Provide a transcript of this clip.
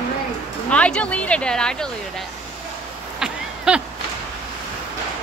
I deleted it. I deleted it.